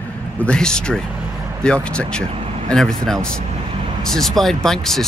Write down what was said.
With the history, the architecture, and everything else. It's inspired Banksy.